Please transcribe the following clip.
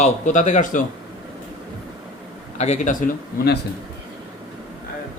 কোথা থেকে আসছো? আগে কিটা ছিল মনে আছে?